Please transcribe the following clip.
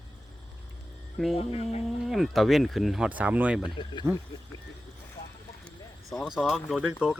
แม่มตะเวนขึ้นฮอดสามหน่วยบัดนี้ สองสองโดนดึงโตก